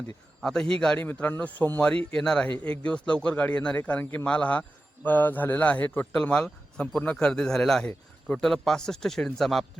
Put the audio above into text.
आता ही गाडी मित्रांनो सोमवारी येणार आहे. एक दिवस लवकर गाडी येणार आहे, कारण की माल हा झालेला आहे. टोटल माल संपूर्ण खरेदी झालेला आहे. टोटल 65 शेळींचा माप.